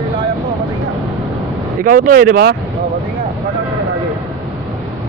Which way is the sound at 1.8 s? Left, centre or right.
Right.